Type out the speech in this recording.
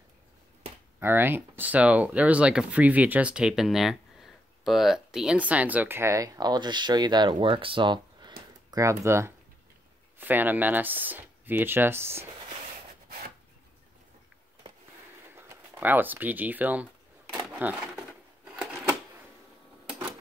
Alright, so there was like a free VHS tape in there, but the inside's okay. I'll just show you that it works. I'll grab the Phantom Menace VHS. Wow, it's a PG film? Huh.